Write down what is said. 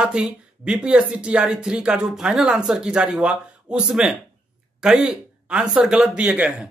साथ ही BPSC TRE 3 का जो फाइनल आंसर की जारी हुआ उसमें कई आंसर गलत दिए गए हैं।